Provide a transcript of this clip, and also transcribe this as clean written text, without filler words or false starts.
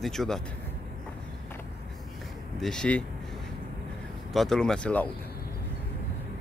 Niciodată. Deși toată lumea se laudă.